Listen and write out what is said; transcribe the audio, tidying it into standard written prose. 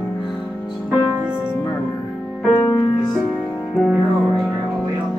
Gee, this is murder. You're all right, Grandma. We don't.